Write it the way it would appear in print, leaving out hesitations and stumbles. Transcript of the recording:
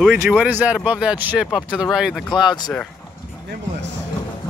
Luigi, what is that above that ship up to the right in the clouds there? Nimbless.